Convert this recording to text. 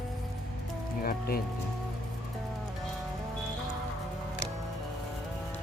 ഇനി കട്ട് ചെയ്തിട്ട്.